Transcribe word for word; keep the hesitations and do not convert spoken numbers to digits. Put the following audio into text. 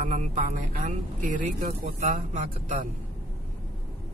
Kanan Panekan, kiri ke Kota Magetan.